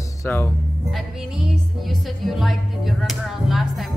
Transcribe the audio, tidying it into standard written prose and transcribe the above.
So. And Vinny's, you said you liked it, you run around last time.